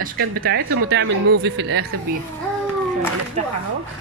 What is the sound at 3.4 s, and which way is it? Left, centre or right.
Speech, right.